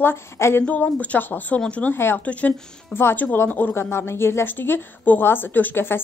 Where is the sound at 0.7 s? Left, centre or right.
Left.